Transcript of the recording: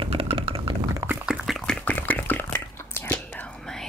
Hello, my